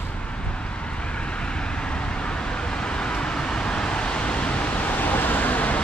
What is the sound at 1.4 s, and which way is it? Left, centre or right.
Vehicle, left.